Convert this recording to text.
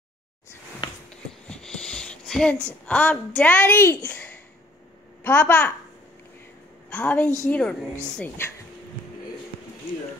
Hands up, Daddy! Papa! Papa here. Here.